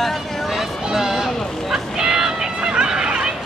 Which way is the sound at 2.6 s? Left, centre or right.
Right.